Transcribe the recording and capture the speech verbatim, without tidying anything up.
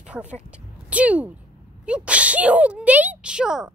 Perfect. Dude, you killed nature!